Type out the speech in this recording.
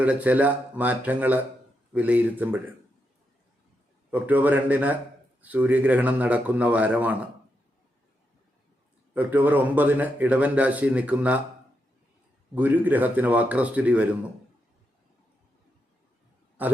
ചില മാറ്റങ്ങൾ വിലയിരുത്തുമ്പോൾ ഒക്ടോബർ 2-ന് സൂര്യഗ്രഹണം നടക്കുന്ന വാരമാണ്. ഒക്ടോബർ 9-ന് ഇടവൻ രാശി നിൽക്കുന്ന ഗുരുഗ്രഹത്തിന് വക്രസ്ഥിതി വരുന്നു.